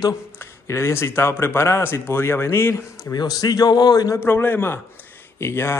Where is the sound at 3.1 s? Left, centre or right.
Left.